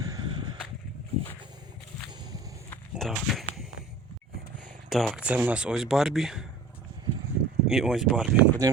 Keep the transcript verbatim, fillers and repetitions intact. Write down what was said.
Так. Так, це в нас ось Барбі. І ось Барбі. Подивимося.